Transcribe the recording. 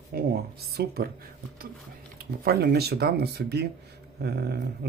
О, супер! От, буквально нещодавно собі.